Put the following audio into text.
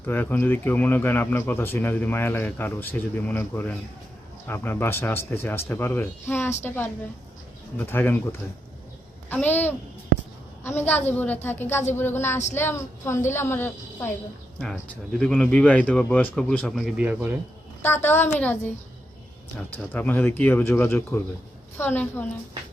তো এখন যদি কেউ মনে করেন আপনার কথা শুনে যদি মায়া লাগে কারো, সে যদি মনে করেন আপনার বাসায় আসতে চায়, আসতে পারবে? হ্যাঁ, আসতে পারবে। আপনি থাকেন কোথায়? আমি আমি গাজীপুরে থাকি। গাজীপুরে কোনো আসলে ফোন দিলে আমার পাইবে। আচ্ছা, যদি কোনো বিবাহিত বা বয়স্ক পুরুষ আপনাকে বিয়ে করে? তাতেও আমি রাজি। আচ্ছা, তো আপনার সাথে কীভাবে যোগাযোগ করবে? ফোনে ফোনে।